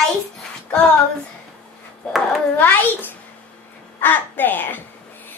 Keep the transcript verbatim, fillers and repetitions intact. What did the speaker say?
Ice goes right up there.